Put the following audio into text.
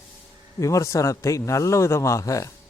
விமர்சனத்தை நல்ல விதமாக.